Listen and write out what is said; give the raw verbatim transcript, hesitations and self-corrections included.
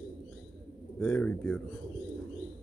Very beautiful.